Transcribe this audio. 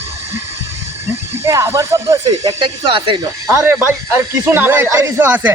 এ আবার শব্দ আছে, একটা কিছু আছে। আরে ভাই, আরে কিছু না ভাই, একটা কিছু আছে।